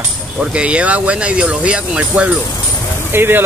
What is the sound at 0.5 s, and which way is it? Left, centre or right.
Speech, centre.